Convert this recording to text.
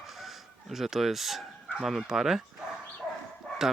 Że to jest, mamy parę. Tam.